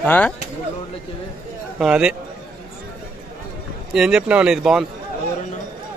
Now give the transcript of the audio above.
అదే ఏం చెప్పినావు? ఇది బాగుంది.